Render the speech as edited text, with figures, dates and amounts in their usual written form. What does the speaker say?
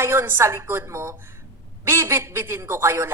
Ngayon sa likod mo, bibit-bitin ko kayo.